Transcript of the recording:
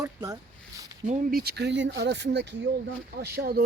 Resort'la Moon Beach Grill'in arasındaki yoldan aşağı doğru.